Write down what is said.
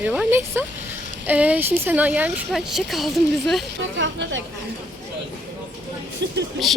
Var. Neyse. Şimdi Sena gelmiş. Ben çiçek aldım bize. Kahve de. Bir şey.